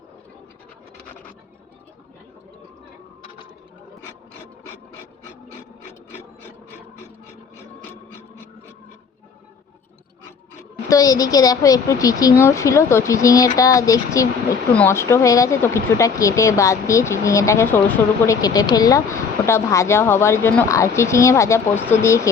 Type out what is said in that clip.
তো এদিকে দেখো একটু চিচিঙেও ছিল, তো চিচিঙেটা দেখছি একটু নষ্ট হয়ে গেছে, তো কিছুটা কেটে বাদ দিয়ে চিচিঙেটাকে সরু সরু করে কেটে ফেললাম ওটা ভাজা হবার জন্য। আর চিচিঙে ভাজা পোস্ত দিয়ে।